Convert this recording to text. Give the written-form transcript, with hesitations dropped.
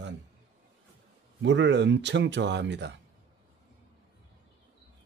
물을 엄청 좋아합니다.